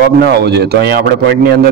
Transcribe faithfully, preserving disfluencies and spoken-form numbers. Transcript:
ન આવવો જોઈએ. તો અહીંયા આપણે પોઈન્ટની અંદર.